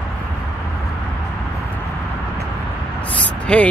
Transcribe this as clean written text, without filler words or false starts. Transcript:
Stay.